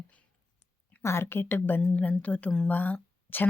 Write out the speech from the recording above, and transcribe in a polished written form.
ಮಾರ್ಕೆಟಿಗೆ ಬಂದ್ರಂತೂ ತುಂಬ. ಚೆನ್ನಾಗಿ.